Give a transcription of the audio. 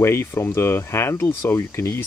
Away from the handle, so you can